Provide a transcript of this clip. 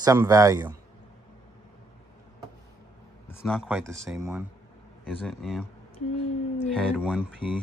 Some value. It's not quite the same one, is it? Yeah. Head one piece.